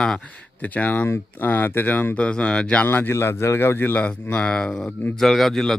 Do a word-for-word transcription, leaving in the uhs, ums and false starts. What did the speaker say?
त्याच्यानंतर त्याच्यानंतर जालना जिल्हा, जळगाव जिल्हा, जळगाव जिल्हा.